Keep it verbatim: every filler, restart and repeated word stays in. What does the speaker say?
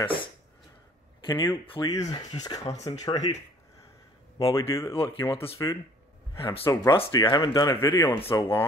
Can you please just concentrate while we do this? Look, you want this food? I'm so rusty. I haven't done a video in so long.